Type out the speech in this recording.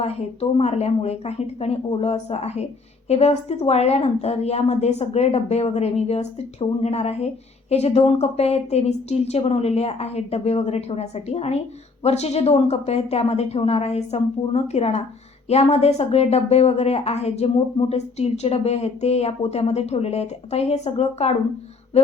आहे तो मारल्यामुळे काही ठिकाणी ओलं असं आहे. हे व्यवस्थित वाळल्यानंतर यामध्ये सगळे डबे वगैरे मी व्यवस्थित ठेवून घेणार आहे. हे जे दोन कप्पे आहेत ते मी स्टीलचे बनवलेले आहेत डबे वगैरे ठेवण्यासाठी आणि वरचे जे दोन कप्पे आहेत त्यामध्ये ठेवणार आहे संपूर्ण किराणा. यामध्ये सगळे डबे वगैरे आहेत, जे मोठमोठे स्टीलचे डबे आहेत ते या पोत्यामध्ये ठेवलेले आहेत. आता हे सगळं काढून.